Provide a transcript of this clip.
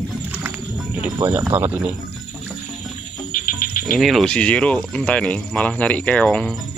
Jadi banyak banget ini. Ini loh si Zero entah ini malah nyari keong.